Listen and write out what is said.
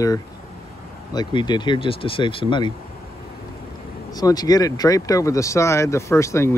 Like we did here, just to save some money. So once you get it draped over the side, the first thing